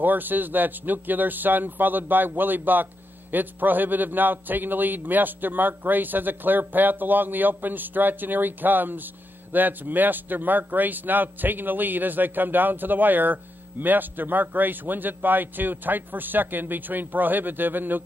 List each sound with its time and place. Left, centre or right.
0.0 s speech: right